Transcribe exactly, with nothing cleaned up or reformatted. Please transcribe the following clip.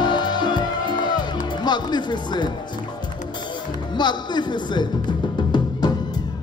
Magnificent. Magnificent.